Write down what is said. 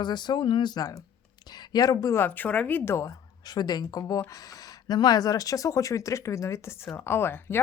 ЗСУ, ну не знаю. Я робила вчора відео швиденько, бо немає зараз часу, хочу трішки відновити сили. Але я